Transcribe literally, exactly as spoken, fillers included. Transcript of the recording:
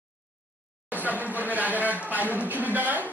উপস্থাপন করবে রাজারহাট পাইলট উচ্চ বিদ্যালয়।